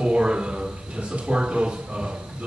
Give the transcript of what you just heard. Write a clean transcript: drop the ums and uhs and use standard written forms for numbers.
To support those.